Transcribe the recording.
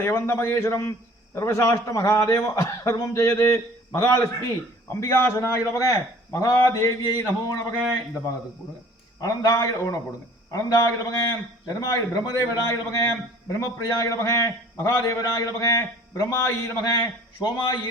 தேவந்த மகேஸ்வரம் சர்வசாஷ்ட மகாதேவ சர்வம் ஜெயதே மகாலட்சுமி அம்பிகாசனாய நமக மகாதேவியை நமோ நமக. இந்த பாகத்துக்கு போடுங்க. அனந்தாய ஓன போடுங்க. அனந்தாய நமக, தர்மாய பிரம்மதேவராய நமக, பிரம்மப்பிரியாய நமக, மகாதேவராய நமக, பிரம்மாயி நமக, சோமாயி.